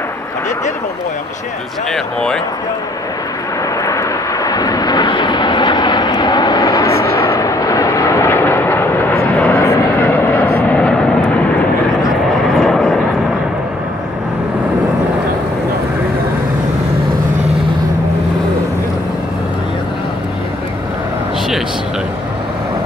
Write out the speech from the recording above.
Maar dit is wel mooi om te zien. Dit is echt mooi. Jezus, hé.